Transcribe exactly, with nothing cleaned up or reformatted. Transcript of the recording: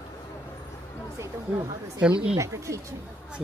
No, they don't know how to say. M E. Back the kitchen.